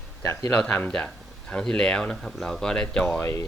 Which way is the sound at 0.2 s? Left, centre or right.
Left.